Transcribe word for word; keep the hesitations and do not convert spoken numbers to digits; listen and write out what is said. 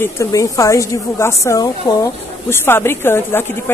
A gente também faz divulgação com os fabricantes daqui de